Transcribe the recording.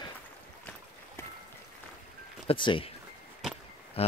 Let's see.